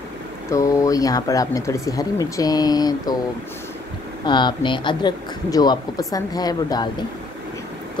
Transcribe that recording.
तो यहाँ पर आपने थोड़ी सी हरी मिर्चें, तो आपने अदरक जो आपको पसंद है वो डाल दें। तो।